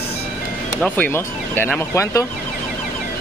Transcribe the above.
Nos fuimos, ¿ganamos cuánto?